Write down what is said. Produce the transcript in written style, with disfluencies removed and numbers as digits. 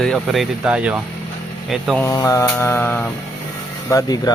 Operated tayo. Itong body.